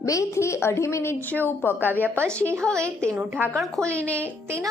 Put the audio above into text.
2થી 2.5 minute જેવું પકાવ્યા પછી હવે તેનું ઢાંકણ ખોલીને તેના